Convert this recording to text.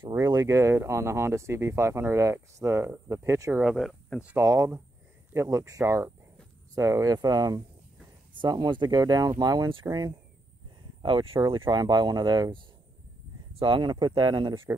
Really good on the Honda CB500X. The picture of it installed, it looks sharp. So if something was to go down with my windscreen, I would surely try and buy one of those. So I'm going to put that in the description.